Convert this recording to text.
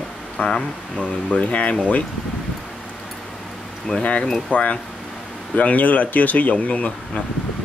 8, 10, 12 mũi, 12 cái mũi khoan, gần như là chưa sử dụng luôn rồi nè.